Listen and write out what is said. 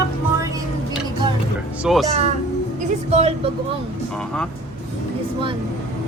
More in vinegar. Sauce. This is called bagoong. This one.